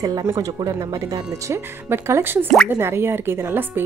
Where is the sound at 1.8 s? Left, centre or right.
Right.